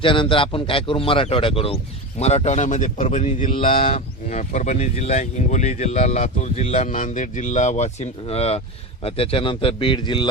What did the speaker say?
त्याच्यानंतर आपण काय करू, मराठवाड्याकडू. मराठवाड्यामध्ये परभणी जिल्हा, हिंगोली जिल्हा, लातूर जिल्हा, नांदेड जिल्हा, वाशिम, त्याच्यानंतर बीड जिल्हा.